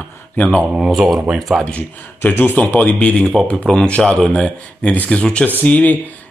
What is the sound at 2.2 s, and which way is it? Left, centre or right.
Speech, left.